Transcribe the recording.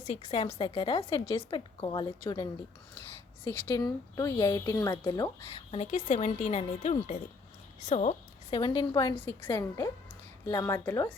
6 hands దగ్గర set చేసి పెట్టుకోవాలి. చూడండి, 16 to 18 మధ్యలో మనకి 17 అనేది ఉంటుంది. సో 17.6 అంటే ఇలా మధ్యలో.